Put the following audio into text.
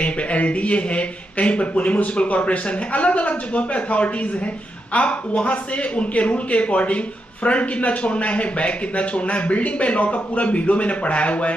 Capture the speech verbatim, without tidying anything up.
कहीं पे L D A है, कहीं पर पुणे म्युनिसिपल कॉर्पोरेशन है, अलग अलग जगहों पे अथॉरिटीज हैं। आप वहां से उनके रूल के अकॉर्डिंग फ्रंट कितना छोड़ना है, बैक कितना छोड़ना है, building by law का पूरा वीडियो मैंने पढ़ाया हुआ है।